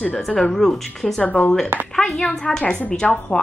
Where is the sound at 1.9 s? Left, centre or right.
Centre.